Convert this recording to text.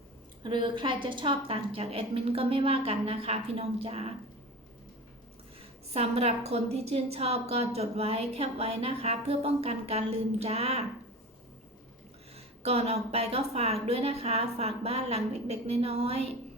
หรือใครจะชอบต่างจากแอดมินก็ไม่ว่ากันนะคะพี่น้องจ๋า สำหรับคนที่ชื่นชอบก็จดไว้แคปไว้นะคะ เพื่อป้องกันการลืมจ้า ก่อนออกไปก็ฝากด้วยนะคะ ฝากบ้านหลังเล็กๆน้อยๆ